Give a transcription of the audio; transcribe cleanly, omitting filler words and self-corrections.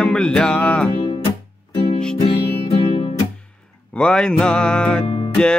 Земля. 4. Война.